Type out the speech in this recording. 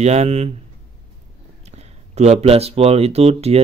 Kemudian 12 volt itu dia